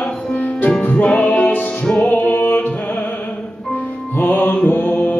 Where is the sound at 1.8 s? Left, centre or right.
Centre.